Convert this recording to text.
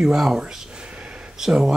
Few hours. So.